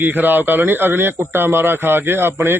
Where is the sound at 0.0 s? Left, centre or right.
Right.